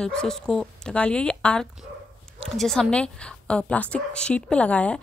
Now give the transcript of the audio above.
Help से उसको लगा लिया। ये आर्क जैसे हमने प्लास्टिक शीट पे लगाया है।